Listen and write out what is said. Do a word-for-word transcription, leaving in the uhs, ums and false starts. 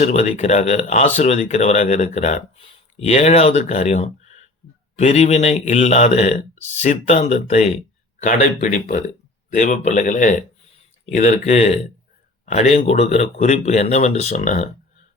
ஆசிர்வதிக்கிறாக ஆசிர்வதிக்கிறவராக இருக்கிறார். ஏழாவது காரியம், பிரிவினை இல்லாத சித்தாந்தத்தை கடைப்பிடிப்பது. தெய்வ பிள்ளைகளே, இதற்கு அடியேன் கொடுக்கிற குறிப்பு என்னவென்று சொன்னால்,